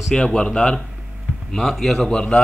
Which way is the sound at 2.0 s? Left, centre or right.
Centre.